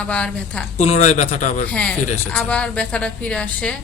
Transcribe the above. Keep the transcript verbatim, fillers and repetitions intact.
আবার ব্যথা, পুনরায় ব্যথাটা আবার হ্যাঁ, ফিরে এসেছে। আবার ব্যথাটা ফিরে আসে।